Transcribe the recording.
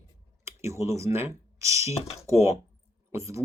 І головне, чітко.